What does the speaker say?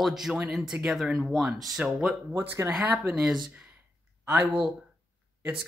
Join in together in one. So what's going to happen is it's